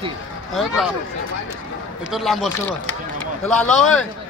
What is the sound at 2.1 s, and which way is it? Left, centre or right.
Speech, centre.